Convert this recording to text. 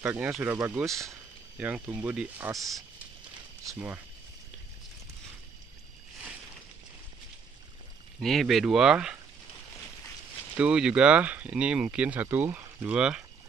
Letaknya sudah bagus, yang tumbuh di as semua. Ini B2 itu juga, ini mungkin 1, 2,